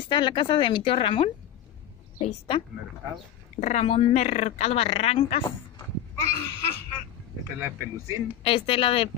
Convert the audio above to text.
Esta es la casa de mi tío Ramón. Ahí está. Mercado. Ramón Mercado Barrancas. Esta es la de Pelucín. Esta es la de